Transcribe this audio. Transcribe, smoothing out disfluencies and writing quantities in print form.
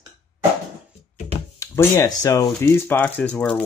But yeah, so these boxes were